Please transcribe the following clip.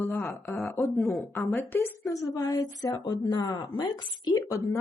Одну Аметист називається, одна Мекс і одна.